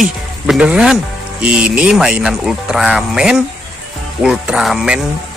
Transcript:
Ih, beneran. Ini mainan Ultraman. Ultraman.